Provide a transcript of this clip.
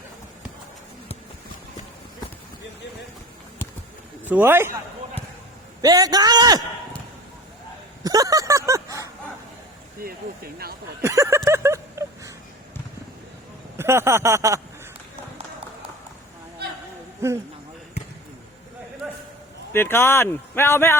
สวย เบรกมาเลย พี่พูดเสียงดังก็ตก ติดคานไม่เอาไม่เอา